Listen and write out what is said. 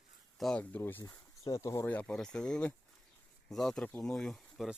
Так, друзі, все того роя переселили. Завтра планую переселити.